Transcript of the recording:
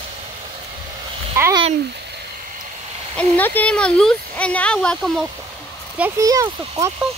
No tenemos luz en agua como 3 días o 4.